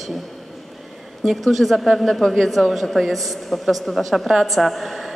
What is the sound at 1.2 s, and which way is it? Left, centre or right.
A woman's voice, centre.